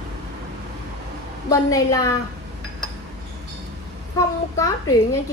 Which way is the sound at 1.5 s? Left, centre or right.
Centre.